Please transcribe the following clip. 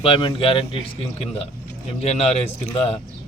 Employment guarantee scheme కింద, MGNREGS కింద.